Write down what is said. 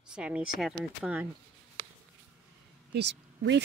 Sammy's having fun. We've